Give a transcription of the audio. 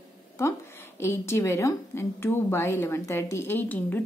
അപ്പം 80 വരും. 2 by 11, 38 into.